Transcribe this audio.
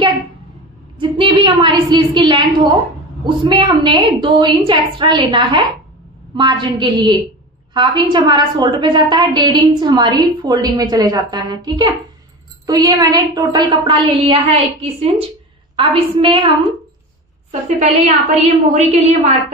है, जितनी भी हमारी स्लीव्स की लेंथ हो उसमें हमने 2 इंच एक्स्ट्रा लेना है मार्जिन के लिए। हाफ इंच हमारा शोल्डर पे जाता है, 1.5 इंच हमारी फोल्डिंग में चले जाता है। ठीक है, तो ये मैंने टोटल कपड़ा ले लिया है 21 इंच। अब इसमें हम सबसे पहले यहाँ पर ये मोहरी के लिए मार्क।